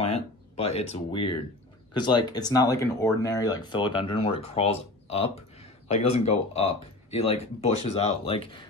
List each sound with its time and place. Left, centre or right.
0.0 s speech: centre